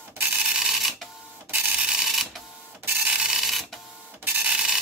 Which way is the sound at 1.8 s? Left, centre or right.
Centre.